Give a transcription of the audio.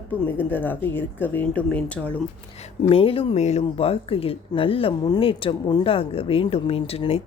மிகுந்ததாக இருக்க வேண்டும் என்றாலும், மேலும் மேலும் வாழ்க்கையில் நல்ல முன்னேற்றம் உண்டாக வேண்டும் என்று நினைத்தாலும்.